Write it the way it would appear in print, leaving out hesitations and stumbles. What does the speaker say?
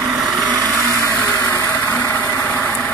(no speech)